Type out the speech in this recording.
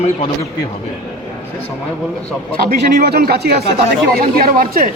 এই পদক্ষেপ কি হবে? সে সময় বলবে সব কথা। 26শে নির্বাচন কাছে আসছে, তাতে কি অশান্তি আরো বাড়ছে?